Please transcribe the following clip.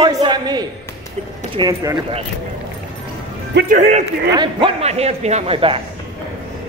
Voice at me. Put your hands behind your back. Put your hands behind. I'm putting my hands behind my back.